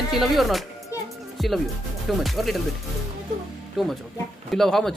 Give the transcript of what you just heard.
She love you or not? Yeah. She love you. Too much or little bit? Too much. Too much. Okay. You love how much?